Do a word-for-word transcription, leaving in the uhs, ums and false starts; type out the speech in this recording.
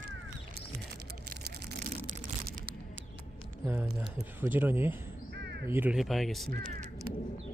예. 자, 자, 부지런히 일을 해봐야겠습니다.